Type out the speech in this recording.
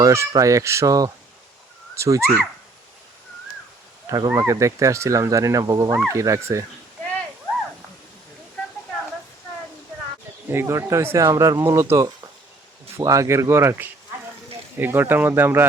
বয়স প্রায় 100 ছুঁই ছুঁই। ঠাকুরমাকে দেখতে আসছিলাম, জানি না ভগবান কি রাখছে। এই ঘরটা হচ্ছে আমরা মূলত আগের ঘর আর কি। এই ঘরটার মধ্যে আমরা।